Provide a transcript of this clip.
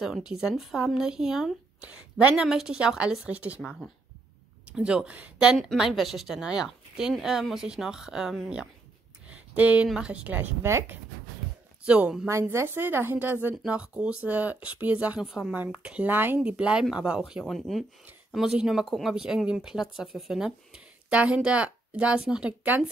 Und die senffarbene hier. Wenn, dann möchte ich auch alles richtig machen. So, dann mein Wäscheständer, ja. Den muss ich noch, ja. Den mache ich gleich weg. So, mein Sessel, dahinter sind noch große Spielsachen von meinem Kleinen. Die bleiben aber auch hier unten. Da muss ich nur mal gucken, ob ich irgendwie einen Platz dafür finde. Dahinter, da ist noch eine ganz,